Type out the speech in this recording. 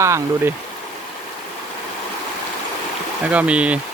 างดูดิ แล้วก็มี